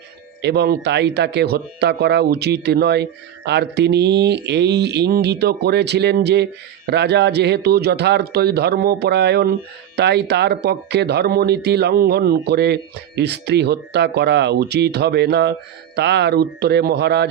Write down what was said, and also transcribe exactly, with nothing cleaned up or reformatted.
এবং তাই তাকে হত্যা করা উচিত নয়। আর তিনি এই ইঙ্গিত করেছিলেন যে রাজা যেহেতু যথার্থই ধর্মপরায়ণ, তাই তার পক্ষে ধর্মনীতি লঙ্ঘন করে স্ত্রী হত্যা করা উচিত হবে না। তার উত্তরে মহারাজ।